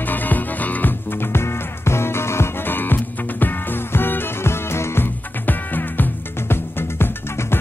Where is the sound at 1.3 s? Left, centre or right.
Left.